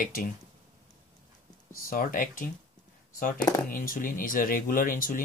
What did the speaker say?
Short acting insulin is a regular insulin.